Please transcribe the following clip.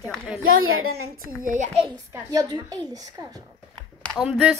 Jag ger den en 10. Jag älskar Ja, du älskar sånt. Om du